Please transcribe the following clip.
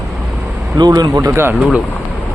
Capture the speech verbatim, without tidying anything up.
லூலுன்னு போட்டிருக்கா, லூலு.